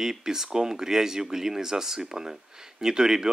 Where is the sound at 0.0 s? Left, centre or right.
Centre.